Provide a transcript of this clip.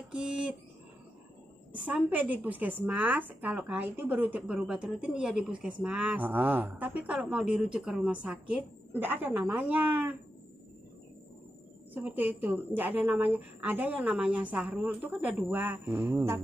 Sakit. Sampai di puskesmas, kalau KH itu berobat rutin ya di puskesmas. Tapi kalau mau dirujuk ke rumah sakit, tidak ada namanya. Seperti itu, tidak ada namanya. Ada yang namanya Sahrul, itu kan ada dua. Tapi